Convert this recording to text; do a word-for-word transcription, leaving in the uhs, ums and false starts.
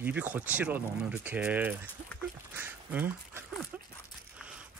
입이 거칠어 너는 이렇게. 응?